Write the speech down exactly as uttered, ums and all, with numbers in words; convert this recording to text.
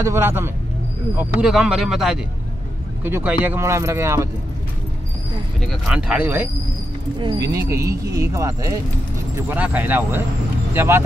बारात में और पूरे गांव भरे में बता दे कि जो कह जाए कि मोड़ा मेरा यहाँ बच्चे मैंने कहा खान ठाड़े भाई। इन्हीं कही कि एक बात है जो करा कहला हुआ है जब बात।